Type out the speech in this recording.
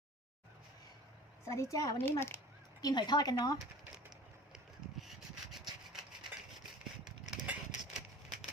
สวัสดีจ้าวันนี้มา กินหอยทอดกันเนาะ